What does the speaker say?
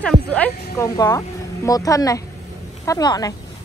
150, gồm có một thân này, thắt ngọn này.